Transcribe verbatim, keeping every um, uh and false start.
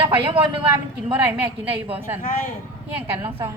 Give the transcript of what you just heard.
แต่ข่อยยังบ่นึกว่ามันกินบ่ได้แม่กินได้อยู่บ่ซั่น ไข่ เฮี้ยงกันลองซอง